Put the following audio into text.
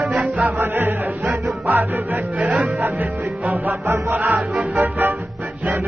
Dessa maneira, Jânio Quadros é esperança desse povo abandonado. Jânio.